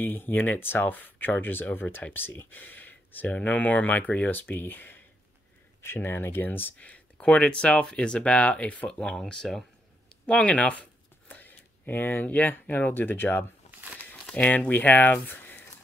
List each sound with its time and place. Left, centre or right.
0.0 s speech: left
6.8 s speech: left
8.8 s speech: centre
10.2 s speech: left
13.7 s a sound: right
14.3 s speech: left